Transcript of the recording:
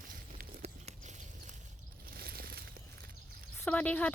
สวัสดีค่ะ